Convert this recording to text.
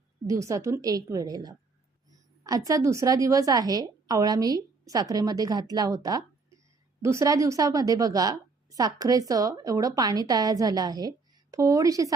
दिवसातून एक वेळेला. आजचा दुसरा दिवस आहे. आवळा मी साखरेमध्ये घातला होता. दुसऱ्या दिवसामध्ये बघा, साखरेचं एवढं पाणी तयार झालं आहे. थोडीशी.